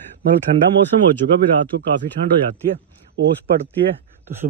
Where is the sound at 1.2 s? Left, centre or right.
Right.